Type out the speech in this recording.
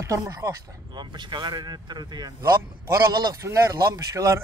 Тормышка ашты. Лампочкалар эленеп торыр дигән. Караңгылык сүнәр, лампочкалар.